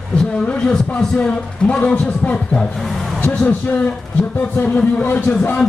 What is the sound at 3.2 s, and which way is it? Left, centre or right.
Speech, left.